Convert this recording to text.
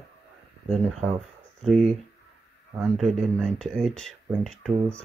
Then we have 398.23.